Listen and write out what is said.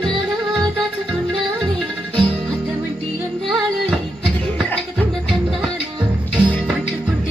నాలో దాచుకున్నానే అటువంటి అందాలు. తగదిన్న తగదిన్న తందాన. పట్టుకుంటే.